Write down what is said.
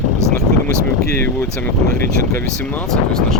Знаходимося ми в Києві, вулиця Миколи Грінченка, 18. Ось наша.